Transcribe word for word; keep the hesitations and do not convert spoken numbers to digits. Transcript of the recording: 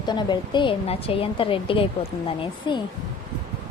పెడితే నా చెయ్యి అంతా రెడ్డిగా అయిపోతుంది అనేసి.